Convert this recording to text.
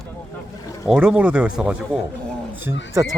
얼음으로 되어 있어가지고 진짜.